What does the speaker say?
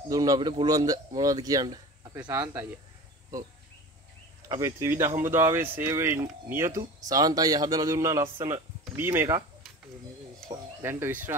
දුන්න අපිට පුළුවන් ද මොනවද කියන්න? අපේ සාන්ත අයියා. ඔව්. අපේ ත්‍රිවිධ හමුදාවේ සේවයේ නියතු සාන්ත අයියා හදලා දුන්නා ලස්සන බීම එකක්. දැන්ට.